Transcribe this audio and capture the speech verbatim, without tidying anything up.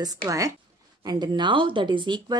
Square, and now that is equal.